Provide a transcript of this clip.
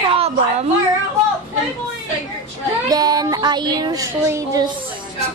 Problem, then I usually just